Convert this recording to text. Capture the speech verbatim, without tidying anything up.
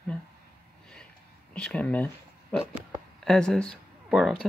Meh. Just kinda meh. But as is, four out of ten.